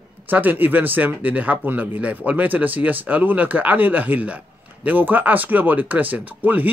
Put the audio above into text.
Satin ivɛnt dɛn, dɛn de apin na wi layf. Almighty Allah se, "Yas'alunaka anil ahilla." Dɛn go kam aks yu bɔt di crescent. "Qul hiya."